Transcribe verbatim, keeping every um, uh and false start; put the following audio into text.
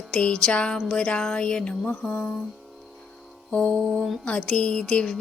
तेजांबराय नमः. ॐ अतिदिव्य.